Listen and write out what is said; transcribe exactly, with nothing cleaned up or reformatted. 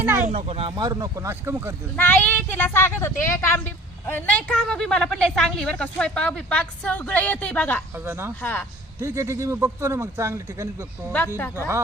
मारू नको ना, मारू नको ना, अशी कम करते? नाही, तिला सांगत होते काम बी अं, नाही, काम बी मला पण लय चांगली बरं का, स्वयंपाक बिपाक सगळं येतंय बघा. असं ना? हा. ठीक आहे, ठीक आहे, मी बघतो ना मग, चांगल्या ठिकाणीच बघतो. बघता का? हा.